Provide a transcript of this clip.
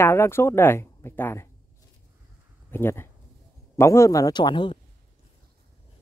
Đang sốt đây, bạch ta này, bạch nhật này, bóng hơn và nó tròn hơn.